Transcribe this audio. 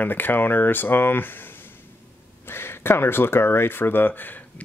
And the counters. Counters look all right for the